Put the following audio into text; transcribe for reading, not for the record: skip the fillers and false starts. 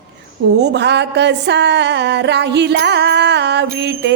उभा कसा राहिला विटे.